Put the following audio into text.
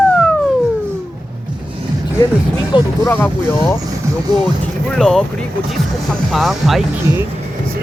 뒤에는 스윙거도 돌아가고요. 요거 뒹굴러, 그리고 디스코 팡팡, 바이킹.